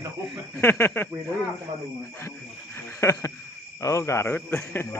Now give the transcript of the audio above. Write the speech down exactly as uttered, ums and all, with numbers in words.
Oh, Garut.